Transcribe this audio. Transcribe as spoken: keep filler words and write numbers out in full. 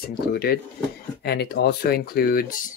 Included, and it also includes